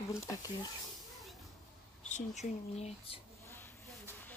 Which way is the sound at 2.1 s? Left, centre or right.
Left.